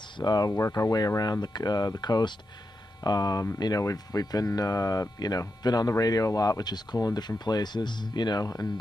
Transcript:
Work our way around the coast. You know, we've been been on the radio a lot, which is cool in different places, you know, and.